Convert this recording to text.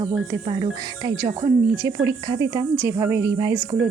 বলতে পারো। তাই যখন নিজে পরীক্ষা দিতাম, যেভাবে রিভাইসগুলো।